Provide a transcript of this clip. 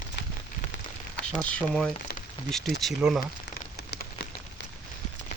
আসার সময় বৃষ্টি ছিল না।